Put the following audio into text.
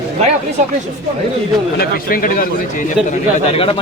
Fish Venkat గారి గురించి ఏం చెప్తారు? ఇలా జరగడం.